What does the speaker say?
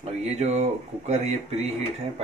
और ये जो कुकर है ये प्री हीट है।